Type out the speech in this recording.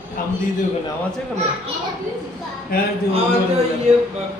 আম দিয়ে দেবো ওখানে, আম আছে ওখানে? হ্যাঁ। আমার তো ইয়ে।